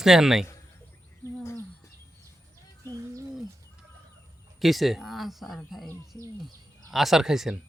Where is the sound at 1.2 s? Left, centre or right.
Left.